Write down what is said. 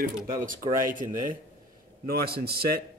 Beautiful, that looks great in there. Nice and set.